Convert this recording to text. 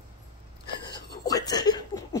What the?